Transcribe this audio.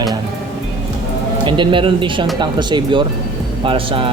Ayan. And then meron din siyang tank reservoir para sa